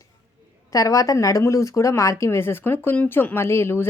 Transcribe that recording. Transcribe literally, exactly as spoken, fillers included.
తర్వాత నడుము లూజ్ కూడా మార్కింగ్ వేసేసుకొని కొంచెం మళ్ళీ లూజ్.